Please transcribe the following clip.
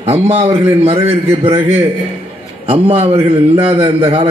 அம்மா அவர்களின் மறைவிற்கு பிறகு அம்மா அவர்கள் இல்லாத இந்த கால.